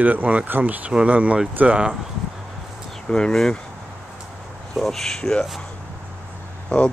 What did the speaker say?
It when it comes to an end like that. See what I mean? It's all shit. All